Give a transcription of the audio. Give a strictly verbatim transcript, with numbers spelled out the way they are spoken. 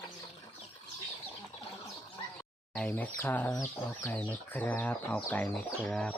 ไก่ไหมครับ เอาไก่ไหมครับ เอาไก่ไหมครับ